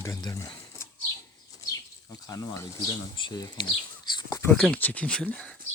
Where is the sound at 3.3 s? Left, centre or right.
Left.